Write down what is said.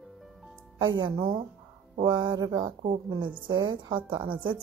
أي نوع، وربع كوب من الزيت. حاطة أنا زيت.